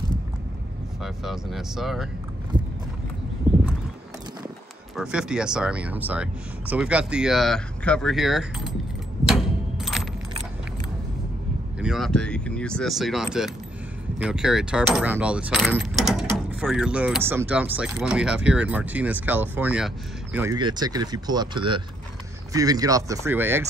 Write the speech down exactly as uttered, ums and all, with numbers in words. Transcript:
five thousand S R. Or fifty S R, I mean, I'm sorry. So we've got the uh, cover here. And you don't have to, you can use this so you don't have to, you know, carry a tarp around all the time for your load. Some dumps like the one we have here in Martinez, California, you know, you get a ticket if you pull up to the, if you even get off the freeway exit.